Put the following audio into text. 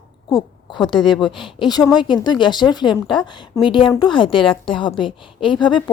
Cook হতে দেব। এই সময় কিন্তু গ্যাসের ফ্লেমটা মিডিয়াম টু হাইতে রাখতে হবে। এইভাবে।